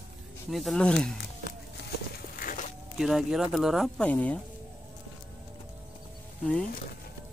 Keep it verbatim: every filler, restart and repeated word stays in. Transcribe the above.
Ini telur ini. Kira-kira telur apa ini ya? Ini.